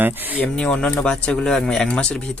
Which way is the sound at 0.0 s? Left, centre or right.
Right.